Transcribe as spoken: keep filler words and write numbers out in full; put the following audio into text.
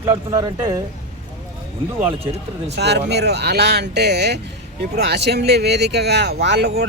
మాట్లాడుతున్నారంటే ముందు వాళ్ళ చరిత్ర తెలుసుకోవాలి. సార్, మీరు అలా అంటే ఇప్పుడు అసెంబ్లీ వేదికగా వాళ్ళు కూడా.